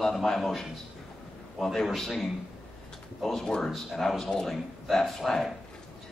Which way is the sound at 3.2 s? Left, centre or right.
Centre.